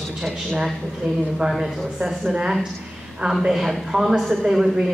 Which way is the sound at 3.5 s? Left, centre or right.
Centre.